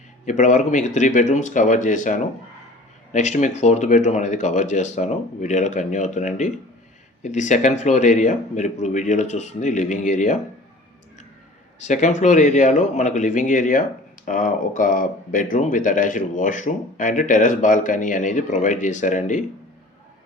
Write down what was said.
ఇప్పటి వరకు మీకు three bedrooms cover చేశాను. నెక్స్ట్ మీకు ఫోర్త్ బెడ్రూమ్ అనేది కవర్ చేస్తాను. వీడియోలో కంటిన్యూ అవుతుందండి. ఇది second floor area. మీరు ఇప్పుడు వీడియోలో చూస్తుంది living area. Second floor ఏరియాలో మనకు లివింగ్ ఏరియా, ఒక bedroom with attached washroom and terrace balcony అనేది ప్రొవైడ్ చేశారండి.